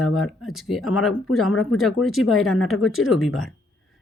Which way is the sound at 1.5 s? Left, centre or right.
Left.